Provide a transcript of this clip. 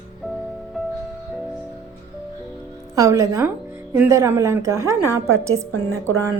அவ்வளோதான். இந்த ரமலானுக்காக நான் பர்ச்சேஸ் பண்ண குரான்.